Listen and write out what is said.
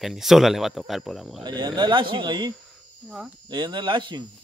Que ni sola le va a tocar por la mujer. Ahí anda el Ashin ahí. Ahí anda el Ashin.